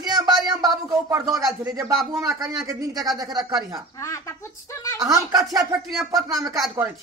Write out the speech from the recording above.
बारी हम बाबू के ऊपर दऽ गेल छलियै जे बाबू हमरा कनिया के नीक जगह देख रेख करिहा। हां त पूछतो ना। हम कछिया फैक्ट्री में पटना में काज करै छी।